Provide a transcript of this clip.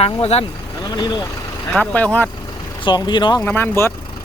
ถังว่าซั่น น้ำมันฮีโน่ ขับไปฮอดสองพี่น้องน้ำมันเบิด